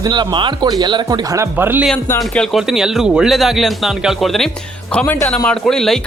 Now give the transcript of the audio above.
ಇದನ್ನೆಲ್ಲ ಮಾಡ್ಕೊಳ್ಳಿ. ಎಲ್ಲರ ಅಕೌಂಟಿಗೆ ಹಣ ಬರಲಿ ಅಂತ ನಾನು ಕೇಳ್ಕೊಳ್ತೀನಿ. ಎಲ್ರಿಗೂ ಒಳ್ಳೇದಾಗಲಿ ಅಂತ ನಾನು ಕೇಳ್ಕೊಳ್ತೀನಿ. ಕಾಮೆಂಟನ್ನು ಮಾಡ್ಕೊಳ್ಳಿ, ಲೈಕ್.